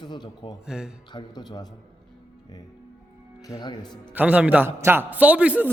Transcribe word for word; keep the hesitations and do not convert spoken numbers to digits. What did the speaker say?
도 좋고 네. 가격도 좋아서 예, 계약하게 됐습니다. 감사합니다. 자, 서비스.